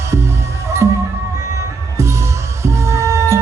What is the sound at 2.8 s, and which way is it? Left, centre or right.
Music, right.